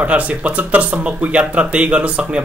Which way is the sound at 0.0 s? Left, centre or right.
Right.